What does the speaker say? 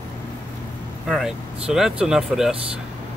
All right, so that's enough of this.